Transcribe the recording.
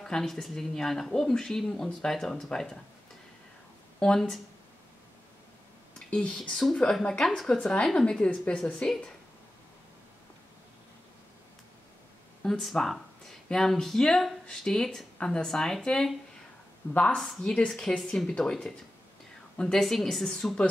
Kann ich das Lineal nach oben schieben und so weiter und so weiter. Und ich zoome für euch mal ganz kurz rein, damit ihr das besser seht. Und zwar, wir haben hier steht an der Seite, was jedes Kästchen bedeutet. Und deswegen ist es super,